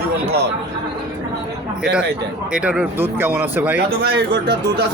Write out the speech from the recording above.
জীবন ভর। এটার দুধ কেমন আছে ভাই? দাদু ভাই, এই গরুটার দুধ আছে।